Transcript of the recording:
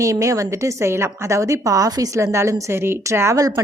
வந்துட்டு செய்யலாம். அதாவது இப்போ ஆஃபீஸில் இருந்தாலும் சரி, ட்ராவல்.